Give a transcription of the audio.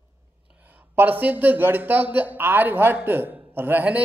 प्रसिद्ध गणितज्ञ आर्यभट्ट रहने।